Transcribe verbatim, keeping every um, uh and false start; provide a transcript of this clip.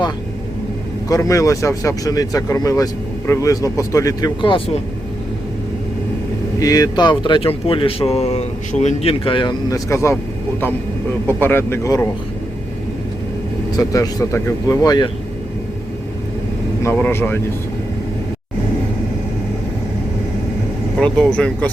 Кормилася вся пшениця, кормилась приблизно по сто літрів касу. І та в третьому полі, що Шулендінка, я не сказав, там попередник горох. Це теж все-таки впливає на врожайність. Продовжуємо.